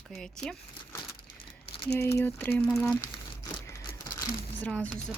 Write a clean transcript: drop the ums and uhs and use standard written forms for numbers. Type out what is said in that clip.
Кеті. Я її отримала. Зразу за